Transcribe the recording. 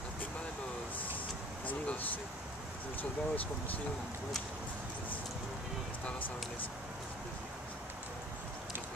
La tumba de los Caídos. Soldados, sí. El soldado desconocido. Está basado en eso.